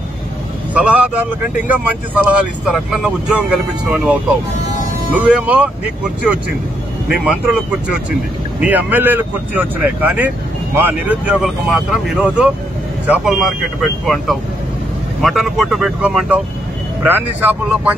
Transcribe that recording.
సలహాదారుల కంటే ఇంకా మంచి సలహాలు ఇస్తారు. అట్లన్నా ఉద్యోగం కల్పించిన వాడిని అవుతావు. నువ్వేమో నీ కుర్చీ వచ్చింది, నీ మంత్రులకు కుర్చీ వచ్చింది, నీ ఎమ్మెల్యేలకు కుర్చీ వచ్చినాయి. కానీ మా నిరుద్యోగులకు మాత్రం ఈరోజు చేపల మార్కెట్ పెట్టుకో అంటావు, మటన్ కొట్టు పెట్టుకోమంటావు, బ్రాందీ షాపుల్లో పని.